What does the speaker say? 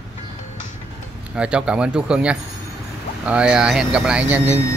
Rồi, cháu cảm ơn chú Khương nha. Rồi, hẹn gặp lại anh em những.